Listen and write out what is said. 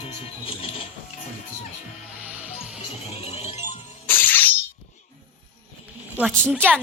소파 브랜드 퀄리티 점수. 소파는 결국 와, 진짜 안.